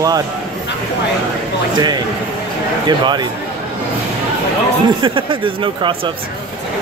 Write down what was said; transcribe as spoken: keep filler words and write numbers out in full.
Dang. Get bodied. There's no cross-ups.